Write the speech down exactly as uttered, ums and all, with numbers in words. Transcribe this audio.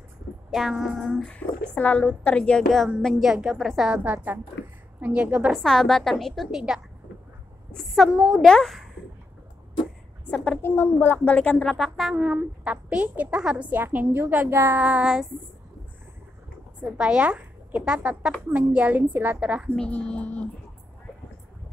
yang selalu terjaga, menjaga persahabatan. Menjaga persahabatan itu tidak semudah seperti membolak-balikan telapak tangan, tapi kita harus yakin juga guys, supaya kita tetap menjalin silaturahmi.